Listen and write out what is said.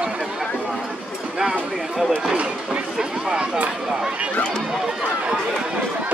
Now I'm paying LSU $65,000.